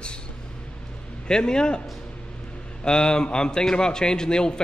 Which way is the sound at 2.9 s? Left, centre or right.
Left.